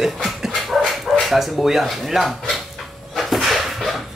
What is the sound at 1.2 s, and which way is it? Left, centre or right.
Speech, centre.